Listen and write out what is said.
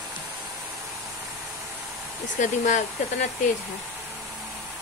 इसका दिमाग कितना तेज है।